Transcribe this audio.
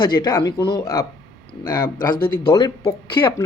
যেটা, আমি কোনো রাজনৈতিক দলের পক্ষে আপনার।